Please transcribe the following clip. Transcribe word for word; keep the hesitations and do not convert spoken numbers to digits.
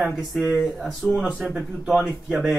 anche se assumono sempre più toni fiabeschi.